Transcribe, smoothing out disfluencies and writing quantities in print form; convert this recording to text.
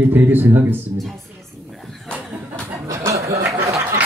대리 수여하겠습니다. 잘 쓰겠습니다.